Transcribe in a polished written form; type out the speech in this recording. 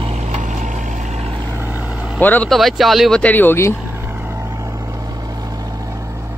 और अब तो भाई चालू बतेरी होगी।